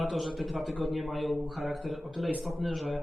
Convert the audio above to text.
To, że te 2 tygodnie mają charakter o tyle istotny, że